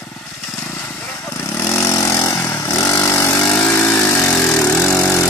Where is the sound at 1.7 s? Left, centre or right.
Left.